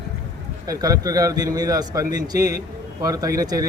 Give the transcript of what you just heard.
Collector గారు దీని మీద స్పందించి వారు తగిన చర్య.